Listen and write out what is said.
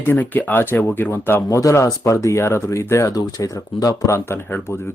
ದಿನಕ್ಕೆ ಆಚೆ ಹೋಗಿರುವಂತಹ ಮೊದಲ ಸ್ಪರ್ಧಿ ಯಾರಾದರೂ ಇದ್ರೆ ಅದು ಚೈತ್ರ ಕುಂದಾಪುರ ಅಂತಾನೆ ಹೇಳ್ಬೋದು.